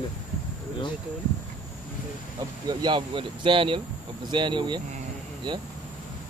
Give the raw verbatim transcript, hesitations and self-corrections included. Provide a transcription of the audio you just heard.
You know? Uh, you have what, Zion Hill, up Zion Hill way. Mm-hmm. Yeah.